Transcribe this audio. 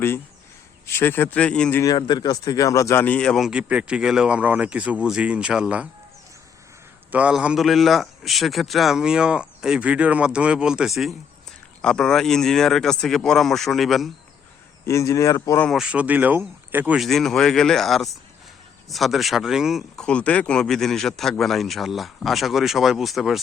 সেক্ষেত্রে ইঞ্জিনিয়ারদের কাছ থেকে আমরা জানি এবং কি প্র্যাকটিক্যালেও আমরা অনেক কিছু বুঝি ইনশাআল্লাহ। তো আলহামদুলিল্লাহ, সেক্ষেত্রে আমিও এই ভিডিওর মাধ্যমে বলতেছি, আপনারা ইঞ্জিনিয়ারের কাছ থেকে পরামর্শ নেবেন। ইঞ্জিনিয়ার পরামর্শ দিলেও 21 দিন হয়ে গেলে আর ছাদের শাটারিং খুলতে কোনো বিধিনিষেধ থাকবে না ইনশাআল্লাহ। আশা করি সবাই বুঝতে পারছেন।